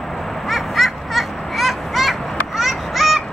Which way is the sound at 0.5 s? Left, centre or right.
Centre.